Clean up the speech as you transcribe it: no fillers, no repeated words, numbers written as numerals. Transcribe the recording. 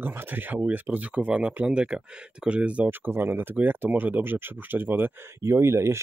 Materiału jest produkowana plandeka, tylko że jest zaoczkowana, dlatego jak to może dobrze przepuszczać wodę i o ile,